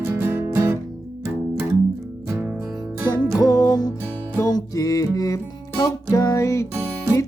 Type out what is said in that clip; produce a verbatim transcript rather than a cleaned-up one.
ฉันคงต้องเจ็บเข้าใจ นิด